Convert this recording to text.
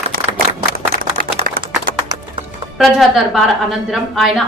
ప్రజా దర్బార్ అనంతరం ఆయన